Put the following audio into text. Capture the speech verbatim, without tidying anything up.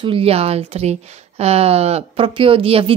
Sugli altri, eh, proprio di avidità.